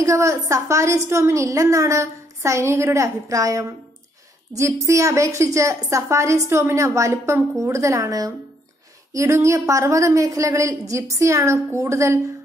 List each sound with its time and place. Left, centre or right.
0.0 s a woman's voice: right